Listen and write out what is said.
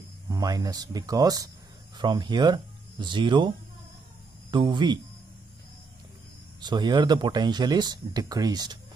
Minus, because from here 0 to V. So here the potential is decreased.